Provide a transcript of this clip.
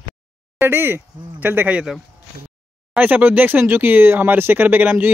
Ready, चल दिखाइए तब। ऐसे आप लोग देख सकते हैं जो कि हमारे शेखर भाई का नाम जो।